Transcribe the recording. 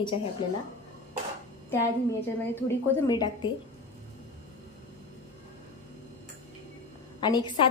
आहे आपल्याला. त्याआधी मी याच्यामध्ये थोडी कोथिंबीर टाकते आणि एक 7